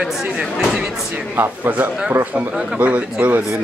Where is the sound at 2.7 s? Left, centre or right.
Right.